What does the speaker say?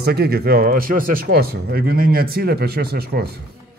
Sakykit, jo, aš jos ieškosiu. Jeigu jinai neatsiliepia, aš jos ieškosiu.